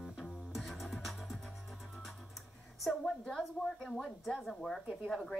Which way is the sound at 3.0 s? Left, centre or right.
Centre.